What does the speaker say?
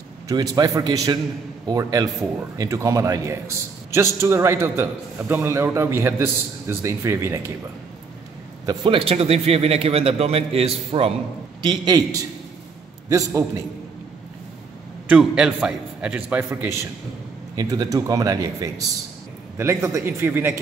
to its bifurcation over L4 into common iliacs. Just to the right of the abdominal aorta, we have this. This is the inferior vena cava. The full extent of the inferior vena cava in the abdomen is from T8, this opening, to L5 at its bifurcation into the two common iliac veins. The length of the inferior vena